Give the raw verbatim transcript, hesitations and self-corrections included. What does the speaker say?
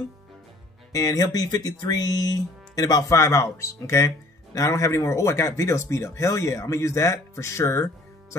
And he'll be fifty-three in about five hours, okay? Now, I don't have any more. Oh, I got video speed up. Hell yeah. I'm gonna use that for sure. So